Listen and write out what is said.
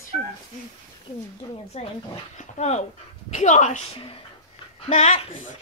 Getting insane. Oh gosh. Max.